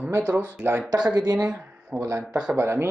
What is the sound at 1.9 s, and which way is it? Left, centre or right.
Speech, right.